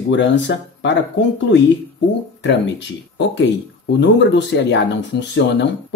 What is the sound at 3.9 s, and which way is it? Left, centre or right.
Speech, left.